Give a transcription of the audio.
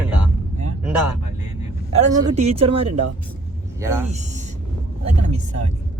ഉണ്ടാ? എടാ, നിങ്ങൾക്ക് ടീച്ചർമാരുണ്ടോ? ഇല്ലടാ. അതൊക്കെ മിസ്സാവല്.